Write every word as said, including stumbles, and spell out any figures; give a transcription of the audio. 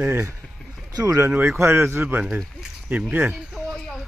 哎，助人为快乐之本的影片。